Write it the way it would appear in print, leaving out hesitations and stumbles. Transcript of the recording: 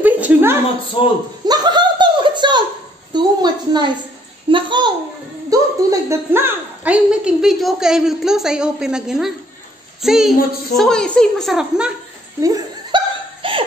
Video na. Too much salt. Nako, how too much salt? Too much nice. Nako, don't do like that na. I'm making video. Okay, I will close. I open again na. Say, Too much salt. So, say masarap na.